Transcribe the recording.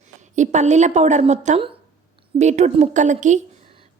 ఈ పల్లీల పౌడర్ మొత్తం బీట్రూట్ ముక్కలకి.